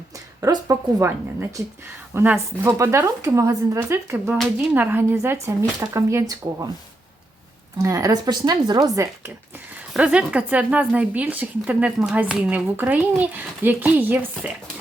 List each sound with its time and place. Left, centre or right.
0.4 s speech: right
1.0 s speech: right
4.5 s speech: right
7.8 s speech: right
10.0 s a woman's voice: centre